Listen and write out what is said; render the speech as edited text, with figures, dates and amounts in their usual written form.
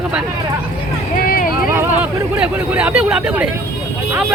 பாரு. வா, வா, வா, குடு குடு குடு குடு, அப்படியே குடு, அப்படியே குடு.